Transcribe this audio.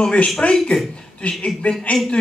Weer spreken. Dus ik ben.